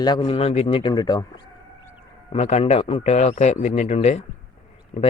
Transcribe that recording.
എല്ലാ കുഞ്ഞുങ്ങളും വിരിഞ്ഞിട്ടുണ്ട് കേട്ടോ. നമ്മൾ കണ്ട മുട്ടകളൊക്കെ വിരിഞ്ഞിട്ടുണ്ട്. ഇപ്പോൾ.